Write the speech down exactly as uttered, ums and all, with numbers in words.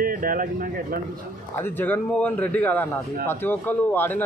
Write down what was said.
Dialogue విన్నాక ఎట్లా అనిపించింది? అది జగన్మోహన్ రెడ్డి కాదన్న, అది ప్రతి ఒక్కరు వాడిన.